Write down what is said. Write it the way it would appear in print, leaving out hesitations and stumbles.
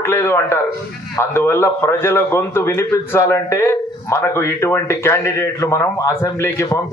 లేదు అంటారు. అందువల్ల ప్రజల గొంతు వినిపించాలంటే మనకు ఇటువంటి క్యాండిడేట్లు మనం అసెంబ్లీకి పంపి.